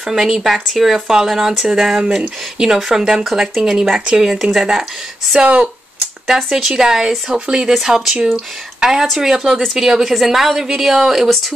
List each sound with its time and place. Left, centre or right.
0.0 s speech: centre
6.2 s speech: centre
7.7 s speech: centre
8.7 s a sound: centre
9.2 s speech: centre